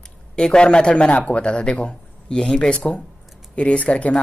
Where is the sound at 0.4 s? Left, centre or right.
Centre.